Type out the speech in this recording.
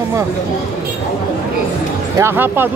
É a rapadura.